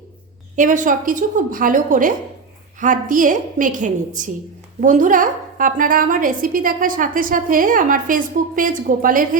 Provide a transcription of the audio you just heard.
এবার সব কিছু খুব ভালো করে হাত দিয়ে মেখে নিচ্ছি। বন্ধুরা, আপনারা আমার রেসিপি দেখার সাথে সাথে আমার ফেসবুক পেজ গোপালের।